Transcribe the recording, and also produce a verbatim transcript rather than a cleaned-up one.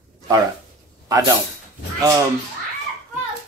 All right. I don't. Um,